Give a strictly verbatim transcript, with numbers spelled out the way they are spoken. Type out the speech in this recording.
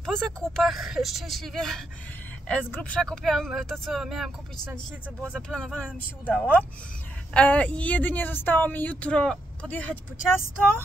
Po zakupach szczęśliwie z grubsza kupiłam to, co miałam kupić na dzisiaj, co było zaplanowane, to mi się udało. I jedynie zostało mi jutro podjechać po ciasto.